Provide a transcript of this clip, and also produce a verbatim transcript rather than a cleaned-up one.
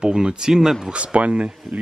Повноцінне двохспальне.